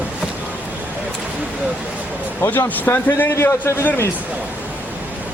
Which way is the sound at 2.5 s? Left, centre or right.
Left.